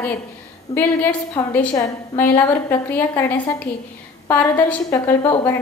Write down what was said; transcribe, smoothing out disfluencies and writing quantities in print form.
Bill Gates foundation मैलावर प्रक्रिया करण्यासाठी पारदर्शी प्रकल्प.